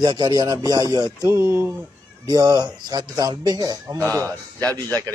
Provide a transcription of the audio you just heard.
Zakaria, Nabi Yahya tu dio 100 tahun lebih ke umur dio? Nabi Zakaria.